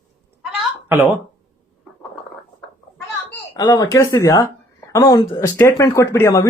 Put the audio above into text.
Hello hello, ಅಮ್ಮ, ಕೇಳಿಸ್ತಿದ್ಯಾ ಅಮ್ಮ? ಒಂದು ಸ್ಟೇಟ್ಮೆಂಟ್ ಕೊಟ್ಬಿಡಿ ಅಮ್ಮ.